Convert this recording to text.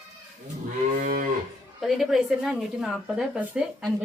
അപ്പോൾ ഇതിന്റെ പ്രൈസ് തന്നെ 540 പ്ലസ് 50.